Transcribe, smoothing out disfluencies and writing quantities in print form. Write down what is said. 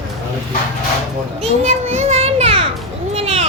ഇതിങ്ങനെ വേണ്ട, ഇങ്ങനെ.